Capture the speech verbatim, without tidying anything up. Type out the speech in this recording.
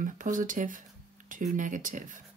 Positive to negative.